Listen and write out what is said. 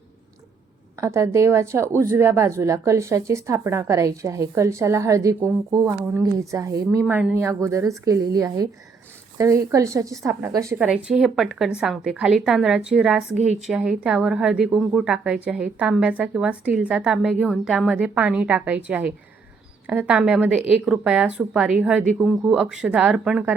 आता देवाच्या उजव्या बाजूला कलशाची स्थापना करायची आहे. कलशाला हळदी कुंकू वाहून घ्यायचं आहे. मी मांडणी अगोदरच केलेली आहे. तर ही कलशाची स्थापना कशी करायची हे पटकन सांगते. खाली तांदळाची रास घ्यायची आहे, त्यावर हळदी कुंकू टाकायचे आहे. तांब्याचा किंवा स्टीलचा तांब्या घेऊन त्यामध्ये पाणी टाकायचे आहे. आता तांब्यामध्ये 1 रुपया, सुपारी, हळदी कुंकू, अक्षदा अर्पण.